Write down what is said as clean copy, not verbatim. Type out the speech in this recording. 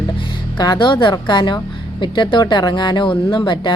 കതവ് തുറക്കാനോ മുറ്റത്തോട്ടിറങ്ങാനോ ഒന്നും.